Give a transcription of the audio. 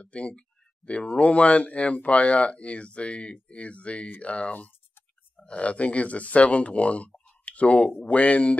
I think the Roman Empire is the I think is the seventh one. So when